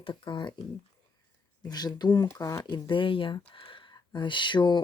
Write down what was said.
Така вже думка, ідея, що